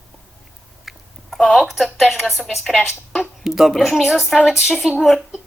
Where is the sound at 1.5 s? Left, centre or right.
Centre.